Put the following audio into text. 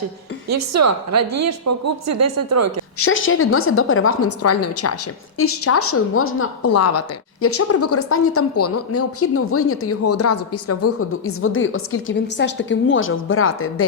І все, радієш покупці 10 років. Що ще відносять до переваг менструальної чаші? Із чашею можна плавати. Якщо при використанні тампону необхідно вийняти його одразу після виходу із води, оскільки він все ж таки може вбирати